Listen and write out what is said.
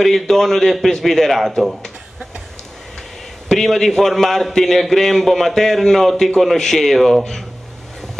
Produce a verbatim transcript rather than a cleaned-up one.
Per il dono del presbiterato. Prima di formarti nel grembo materno ti conoscevo.